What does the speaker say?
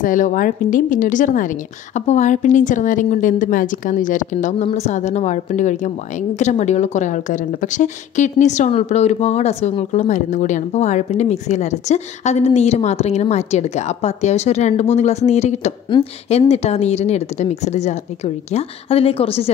വാഴപ്പിണ്ടിയും പിന്നെ ഒരു ചെറുനാരങ്ങയും. അപ്പോൾ വാഴപ്പിണ്ടിയും ചെറുനാരങ്ങയും കൊണ്ട് എന്ത് മാജിക്കാന്ന് വിചാരിക്കുന്നുണ്ടാവും. നമ്മൾ സാധാരണ വാഴപ്പിണ്ടി കഴിക്കാൻ ഭയങ്കര മടിയുള്ള കുറേ ആൾക്കാരുണ്ട്. പക്ഷേ കിഡ്നി സ്റ്റോൺ ഉൾപ്പെടെ ഒരുപാട് അസുഖങ്ങൾക്കുള്ള മരുന്ന് കൂടിയാണ്. അപ്പോൾ വാഴപ്പിണ്ടി മിക്സിയിൽ അരച്ച് അതിന്റെ നീര് മാത്രം ഇങ്ങനെ മാറ്റിയെടുക്കുക. അപ്പോൾ അത്യാവശ്യം ഒരു 2-3 ഗ്ലാസ് നീര് കിട്ടും. എന്നിട്ട് ആ നീരിനെ എടുത്തിട്ട് മിക്സിയുടെ ജാറിലേക്ക് ഒഴിക്കുക. അതിലേക്ക് കുറച്ച്